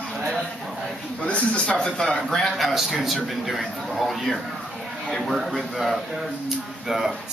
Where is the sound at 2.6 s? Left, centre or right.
Centre.